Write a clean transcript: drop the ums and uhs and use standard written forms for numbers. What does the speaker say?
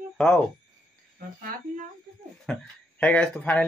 हो। Hey guys, तो finally.